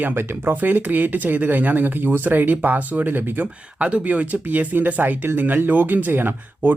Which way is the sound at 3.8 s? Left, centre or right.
Right.